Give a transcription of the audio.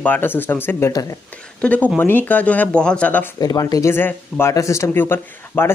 Barter system से better है। तो देखो मनी का जो है बहुत ज़्यादा एडवांटेजेस है बार्टर सिस्टम के ऊपर। बार्टर।